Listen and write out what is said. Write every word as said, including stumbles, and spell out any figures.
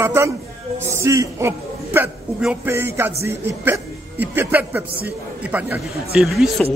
Attendre, si on pète ou bien un pays qui a dit il pète, il peut pète peuple si il pas d'agriculture. Et lui, son.